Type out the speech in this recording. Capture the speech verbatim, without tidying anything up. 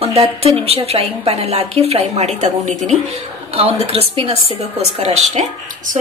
ಒಂದು ಹತ್ತು ನಿಮಿಷ ಫ್ರೈಯಿಂಗ್ ಪ್ಯಾನಲ್ಲಿ ಹಾಕಿ ಫ್ರೈ ಮಾಡಿ ತಗೊಂಡಿದ್ದೀನಿ, ಆ ಒಂದು ಕ್ರಿಸ್ಪಿನೆಸ್ ಸಿಗೋಕ್ಕೋಸ್ಕರ ಅಷ್ಟೇ. ಸೊ.